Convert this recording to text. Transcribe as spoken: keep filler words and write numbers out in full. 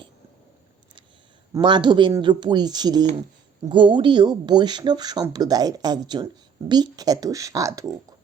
মাধবেন্দ্র পুরী ছিলেন গৌড়ীয় বৈষ্ণব সম্প্রদায়ের একজন বিখ্যাত সাধক।